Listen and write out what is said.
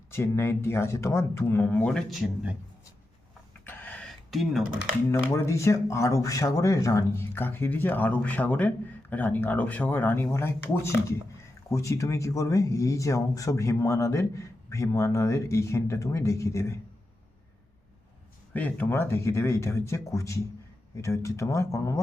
চেন্নাই দিয়ে আছে তোমার 2 নম্বরে চেন্নাই। 3 নম্বরে দিয়েছে আরব সাগরের রানী। কাকে দিয়েছে? আরব সাগরের রানী। আরব সাগরের রানী বলা হয় কোচিকে। কোচি তুমি কি করবে, এই যে অংশ ভেম্বানাদের এইখানটা তুমি দেখিয়ে দেবে, বুঝলে? তোমরা দেখিয়ে দেবে এটা হচ্ছে কোচি, এটা হচ্ছে তোমার কোন নম্বর?